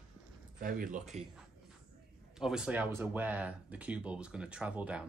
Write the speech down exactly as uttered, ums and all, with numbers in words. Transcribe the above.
Very lucky. Obviously I was aware the cue ball was gonna travel down.